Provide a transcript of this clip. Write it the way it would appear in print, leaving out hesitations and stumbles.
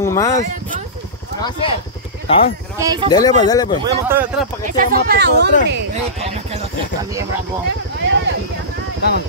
Más. ¿Ah? Dele pues, dele pues. Voy a montar atrás para que Esas son para hombres. Vamos.